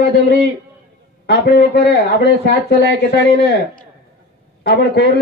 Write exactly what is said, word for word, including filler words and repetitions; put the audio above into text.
जमरी आपणे ऊपर आपणे साथ चलाय केताणी ने आपण कोर.